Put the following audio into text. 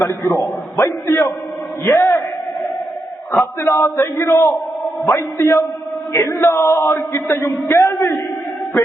கழிக்கிறோம். வைத்தியம் ஏன் ஹத்னா செய்கிறோம்? வைத்தியம் எல்லாருக்கிட்டையும் கேள்வி.